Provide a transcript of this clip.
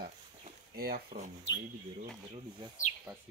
Air from maybe the road. The road is just passing.